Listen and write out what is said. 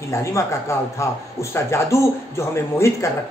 लालिमा का काल था, उसका जादू जो हमें मोहित कर रखता।